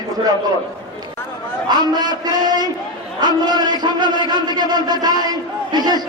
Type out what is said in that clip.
বছরের আন্দোলন। আমরা আজকের এই আন্দোলনের, এই সংগ্রামের এখান থেকে বলতে চাই, বিশেষ।